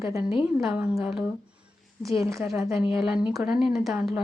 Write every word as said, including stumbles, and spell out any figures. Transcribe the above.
కదండి, లవంగాలు, జీలకర్ర, ధనియాలు అన్నీ కూడా నేను దాంట్లో.